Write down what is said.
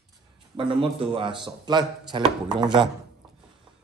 Npaj no muab tus xom dlawb txhaj le pum zoo zog.